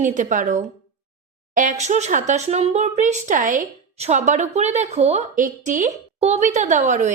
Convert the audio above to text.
নিতে পারো। 127 নম্বর পৃষ্ঠায় সবার উপরে দেখো একটি কবিতা দেওয়া রয়েছে।